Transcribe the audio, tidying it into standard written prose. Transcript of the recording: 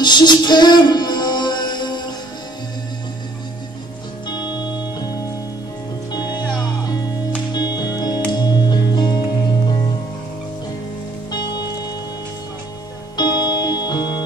This is paradise.